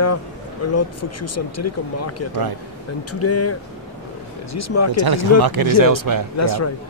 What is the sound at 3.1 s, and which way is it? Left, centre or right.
Speech, left.